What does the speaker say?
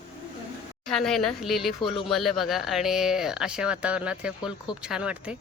छान आहे ना लिली फुल उमलले बघा आणि अशा वातावरणात हे फुल खूप छान वाटते.